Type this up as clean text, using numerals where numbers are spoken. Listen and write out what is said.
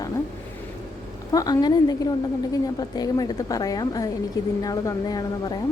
അപ്പോൾ അങ്ങനെ എന്തെങ്കിലും ഉണ്ടെന്നുണ്ടെങ്കിൽ ഞാൻ പ്രത്യേകം എടുത്ത് പറയാം, എനിക്കിത് ഇന്നാൾ തന്നെയാണെന്ന് പറയാം.